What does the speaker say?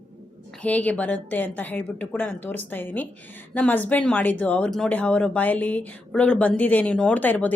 ಹೇಗೆ ಬರುತ್ತೆ ಅಂತ ಹೇಳಿಬಿಟ್ಟು ಕೂಡ ನಾನು ತೋರಿಸ್ತಾ ಇದ್ದೀನಿ. ನಮ್ಮ ಹಸ್ಬೆಂಡ್ ಮಾಡಿದ್ದು, ಅವ್ರಿಗೆ ನೋಡಿ ಅವರ ಬಾಯಲ್ಲಿ ಹುಳುಗಳು ಬಂದಿದೆ, ನೀವು ನೋಡ್ತಾ ಇರ್ಬೋದು.